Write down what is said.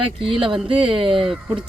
கீழே வந்து பிடிச்சி.